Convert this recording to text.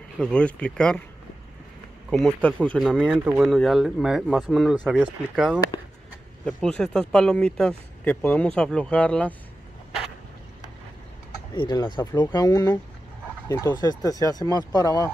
Les voy a explicar cómo está el funcionamiento. Bueno, ya más o menos les había explicado. Le puse estas palomitas que podemos aflojarlas. Miren, las afloja uno y entonces este se hace más para abajo.